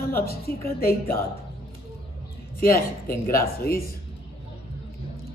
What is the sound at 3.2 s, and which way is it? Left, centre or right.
Speech, centre.